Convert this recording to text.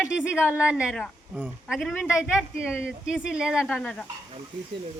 TC కావాలా అన్నారు. Agreement అయితే టీసీ లేదంటున్నారు.